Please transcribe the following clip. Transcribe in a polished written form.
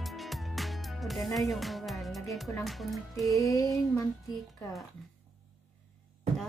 Ordinaryong oil. Lagyan ko ng kunting mantika.